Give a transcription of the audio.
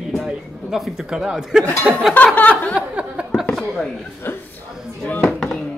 Nothing to cut out. 初代純銀。